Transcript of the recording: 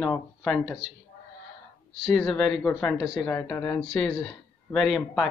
Of fantasy. She is a very good fantasy writer and she is very impactful.